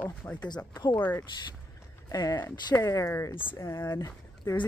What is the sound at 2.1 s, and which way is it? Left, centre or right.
Speech, left.